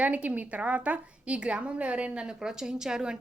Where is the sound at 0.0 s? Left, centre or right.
Right.